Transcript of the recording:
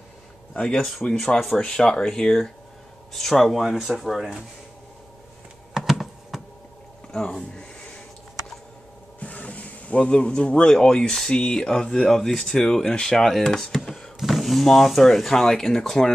I guess we can try for a shot right here. Let's try one instead of Rodan. Well, the really all you see of these two in a shot is Mothra kind of like in the corner.